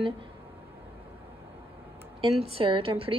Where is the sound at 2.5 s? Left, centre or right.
Centre.